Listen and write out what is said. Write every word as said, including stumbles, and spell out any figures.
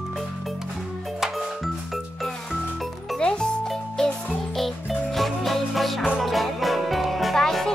And this is a homemade Shopkin, but I think.